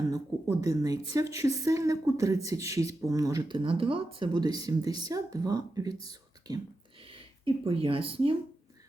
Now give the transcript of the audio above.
Одиниця в чисельнику 36 помножити на 2, це буде 72%. І пояснюємо.